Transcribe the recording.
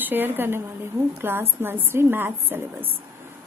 Share करने वाली हूँ class nursery math syllabus.